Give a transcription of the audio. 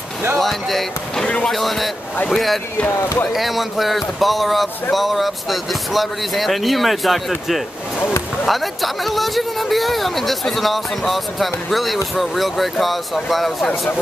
Blind date, killing it. We had the AND1 players, the baller ups, the celebrities. Anthony And you met Dr. J. I met a legend in NBA. I mean, this was an awesome, awesome time. And really, it was for a real great cause, so I'm glad I was here to support.